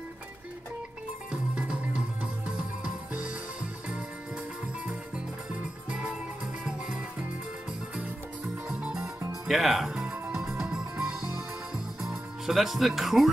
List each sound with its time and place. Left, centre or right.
1.3 s music: centre
5.5 s music: centre
8.6 s music: centre
9.0 s music: right
9.5 s speech: centre
10.3 s music: centre